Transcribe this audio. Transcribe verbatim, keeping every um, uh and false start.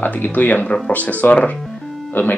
Atik itu yang berprosesor.